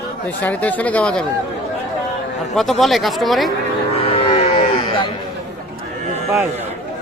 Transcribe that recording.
23 23.5 হলে দেওয়া যাবে। আর কত বলে কাস্টমারে? 22।